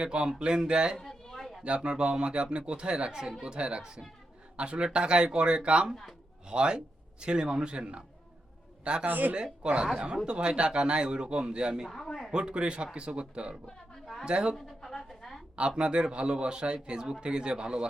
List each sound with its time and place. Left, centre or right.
0.0 s speech: right
1.3 s a sound: centre
1.6 s a man's voice: right
9.0 s speech: right
9.3 s speech: right
11.9 s a man's voice: centre
12.3 s speech: right
14.5 s a sound: centre
15.5 s speech: right